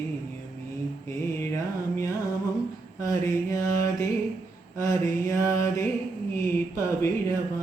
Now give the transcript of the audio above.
ഈ ഏഴാം യാമം അറിയാതെ അറിയാതെ ഈ പവിഴ.